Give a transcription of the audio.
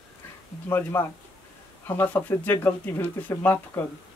मजमान, हमरा सबसे जे गलती भेल से माफ करू।